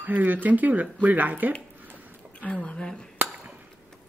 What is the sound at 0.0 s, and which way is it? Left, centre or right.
Speech, right.